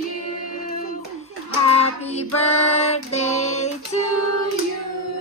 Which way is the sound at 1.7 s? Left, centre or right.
Centre.